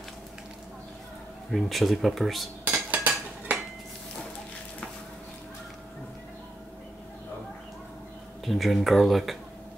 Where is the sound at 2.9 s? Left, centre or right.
Right.